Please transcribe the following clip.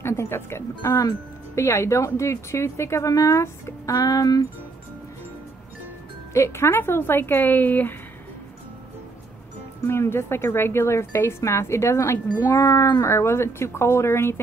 I think that's good. But yeah, you don't do too thick of a mask. It kind of feels like a, I mean, just like a regular face mask. It doesn't like warm or it wasn't too cold or anything.